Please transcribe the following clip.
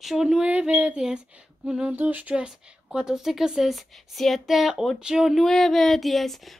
8, 9, 10. 1, 2, 3, 4, 5, 6, 7, 8, 9, 10.